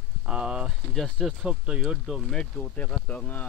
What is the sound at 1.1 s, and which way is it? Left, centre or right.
Speech, centre.